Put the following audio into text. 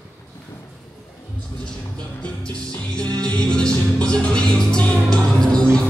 Was a ship that put to sea, the name of the ship was the Billy of Tea. The wind blew up.